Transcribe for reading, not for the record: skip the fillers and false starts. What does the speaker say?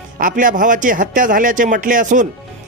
आपल्या भावाची हत्या झाल्याचे म्हटले असून.